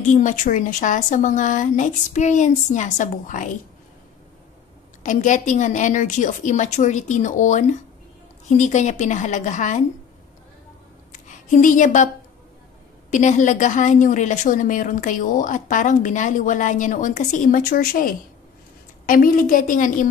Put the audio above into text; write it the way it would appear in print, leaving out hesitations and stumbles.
Naging mature na siya sa mga na-experience niya sa buhay. I'm getting an energy of immaturity noon. Hindi ka niya pinahalagahan. Hindi niya ba pinahalagahan yung relasyon na mayroon kayo at parang binaliwala niya noon kasi immature siya eh. I'm really getting an